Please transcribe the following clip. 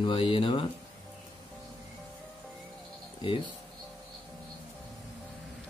Y එනවා. F.